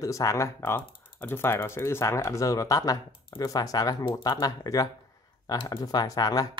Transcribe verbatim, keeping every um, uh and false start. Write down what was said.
Tự sáng này, đó, ấn chuột phải nó sẽ tự sáng này, ấn giờ nó tắt này, ấn chuột phải sáng này, một tắt này, thấy chưa? Đây, ấn chuột phải sáng này.